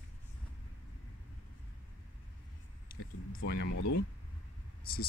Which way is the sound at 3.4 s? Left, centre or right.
Left.